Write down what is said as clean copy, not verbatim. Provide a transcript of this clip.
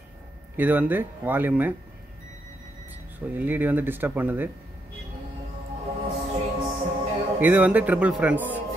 இது வந்து volume. So LED வந்து டிஸ்டர்ப் பண்ணுது. இது வந்து ட்ரிபிள் ஃப்ரெண்ட்ஸ்.